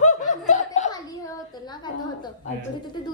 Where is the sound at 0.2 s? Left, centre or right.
Left.